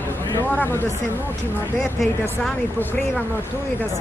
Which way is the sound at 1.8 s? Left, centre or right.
Centre.